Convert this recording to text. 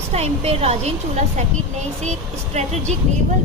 उस टाइम पे राजेंद्र चोला सेकंड ने इसे एक स्ट्रेटेजिक नेवल